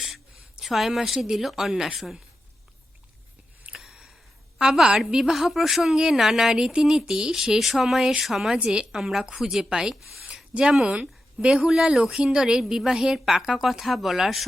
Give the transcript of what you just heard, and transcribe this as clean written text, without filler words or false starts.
6 মাসে দিল অন্বেষণ। আবার বিবাহ প্রসঙ্গে নানা রীতিনীতি সেই সময়ের সমাজে আমরা খুঁজে পাই। যেমন বেহুলা লক্ষিন্দরের বিবাহের পাকা কথা বলার।